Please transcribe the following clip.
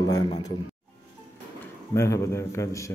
Allah'a emanet olun. Merhaba değerli kardeşlerim.